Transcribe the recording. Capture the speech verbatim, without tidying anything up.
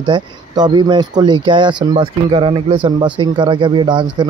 है। तो अभी मैं इसको लेके आया सनबास्किंग कराने के लिए। सनबास्किंग करा के अभी ये डांस करने।